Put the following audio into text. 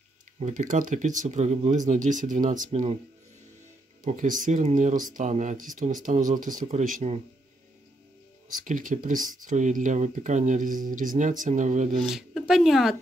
Випікати піцу приблизно 10-12 минут, поки сир не розтане, а тісто не стане золотисто-коричневим. Оскільки пристрої для випікання різняться, наведені. Ну, понятно.